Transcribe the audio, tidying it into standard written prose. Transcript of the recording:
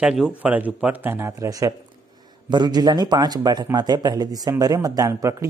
કર્મચારીઓ ફરજ ઉપર તૈનાત રહેશે. ભરૂચ જિલ્લાની 5 બેઠક માટે 1 ડિસેમ્બરે મતદાન પ્રક્રિયા.